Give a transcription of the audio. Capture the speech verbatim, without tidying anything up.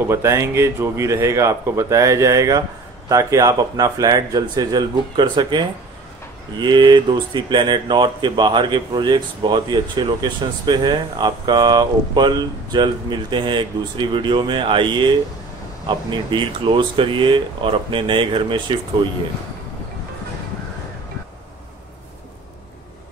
बताएंगे, जो भी रहेगा आपको बताया जाएगा, ताकि आप अपना फ्लैट जल्द से जल्द बुक कर सकें। ये दोस्ती प्लेनेट नॉर्थ के बाहर के प्रोजेक्ट्स बहुत ही अच्छे लोकेशंस पे है। आपका ओपल जल्द मिलते हैं एक दूसरी वीडियो में। आइए अपनी डील क्लोज करिए और अपने नए घर में शिफ्ट होइए।